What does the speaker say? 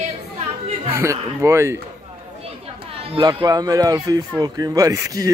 Boy. Black one medal for your fucking body ski.